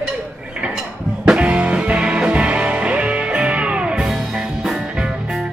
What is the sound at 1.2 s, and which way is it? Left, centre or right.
Music, centre.